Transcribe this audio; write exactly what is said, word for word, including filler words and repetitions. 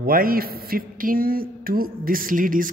Y fifteen to this lead is.